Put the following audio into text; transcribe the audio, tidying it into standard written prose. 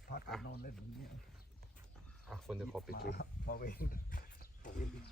พักกันนอนเล่นตรงนี้ อ่ะคนจะขอปิดคลิป มาเวง